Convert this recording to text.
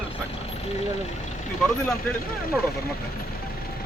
ಸಾಕು ಸರ್. ನೀವು ಬರೋದಿಲ್ಲ ಅಂತ ಹೇಳಿದ್ರೆ ನೋಡುವ ಸರ್ ಮತ್ತೆ.